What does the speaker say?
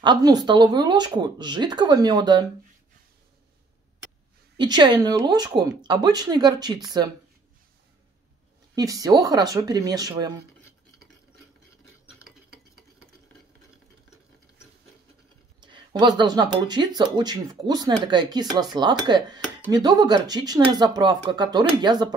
Одну столовую ложку жидкого меда и чайную ложку обычной горчицы. И все хорошо перемешиваем. У вас должна получиться очень вкусная такая кисло-сладкая медово-горчичная заправка, которой я заправляю.